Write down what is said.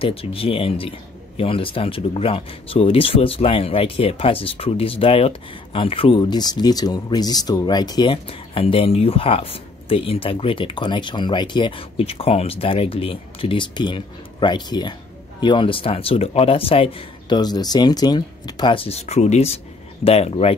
To GND, you understand, to the ground. So this first line right here passes through this diode and through this little resistor right here, and then you have the integrated connection right here, which comes directly to this pin right here, you understand. So the other side does the same thing. It passes through this diode right.